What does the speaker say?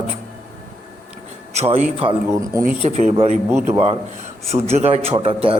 6ই ফাল্গুন 19শে ফেব্রুয়ারি বুধবার, সূর্যোদয় 6টা 13।